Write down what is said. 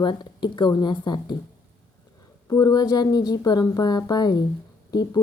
टिकवण्यासाठी. पूर्वजांनी जी परंपरा पाळली ती.